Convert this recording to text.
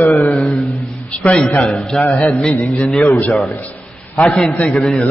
Springtimes, I had meetings in the Ozarks. I can't think of any.